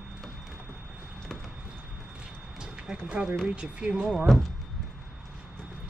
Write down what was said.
I can probably reach a few more.